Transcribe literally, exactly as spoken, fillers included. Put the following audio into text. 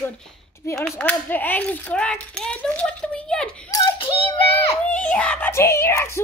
Good. To be honest, uh, the egg is cracked, and what do we get? A T-Rex! We have a T-Rex!